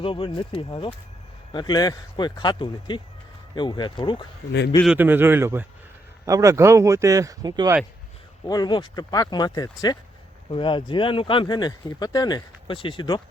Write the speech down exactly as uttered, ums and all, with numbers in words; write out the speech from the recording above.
બરોબર નથી હારો, એટલે કોઈ ખાતું નથી એવું છે થોડુંક. અને બીજું તમે જોઈ લો ભાઈ, આપણા ઘઉં હોય તે શું કહેવાય, ઓલમોસ્ટ પાક માથે જ છે. હવે આ જીરાનું કામ છે ને એ પતે ને પછી સીધો.